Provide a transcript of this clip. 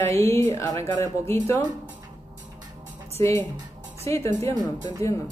Ahí, arrancar de a poquito. Sí, sí, te entiendo, te entiendo.